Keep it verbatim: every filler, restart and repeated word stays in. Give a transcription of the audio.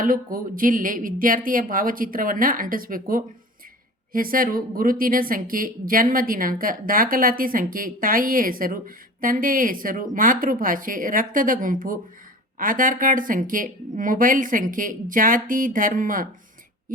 ತಾಲೂಕು, ಜಿಲ್ಲೆ, ವಿದ್ಯಾರ್ಥಿಯ ಭಾವಚಿತ್ರವನ್ನು ಅಂಟಿಸಬೇಕು. ಹೆಸರು, ಗುರುತಿನ ಸಂಖ್ಯೆ, ಜನ್ಮ ದಿನಾಂಕ, ದಾಖಲಾತಿ ಸಂಖ್ಯೆ, ತಾಯಿಯ ಹೆಸರು, ತಂದೆಯ ಹೆಸರು, ಮಾತೃಭಾಷೆ, ರಕ್ತದ ಗುಂಪು, ಆಧಾರ್ ಕಾರ್ಡ್ ಸಂಖ್ಯೆ, ಮೊಬೈಲ್ ಸಂಖ್ಯೆ, ಜಾತಿ, ಧರ್ಮ.